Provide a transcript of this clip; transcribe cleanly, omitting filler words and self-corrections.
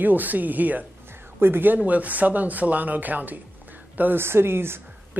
You'll see here, we begin with southern Solano County. Those cities